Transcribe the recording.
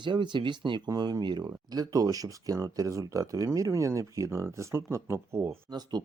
З'явиться відстань, яку ми вимірювали. Для того, щоб скинути результати вимірювання, необхідно натиснути на кнопку OFF. Наступне.